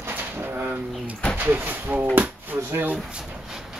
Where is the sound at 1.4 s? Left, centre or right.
Right.